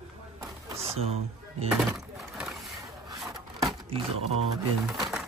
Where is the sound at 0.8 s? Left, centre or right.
Centre.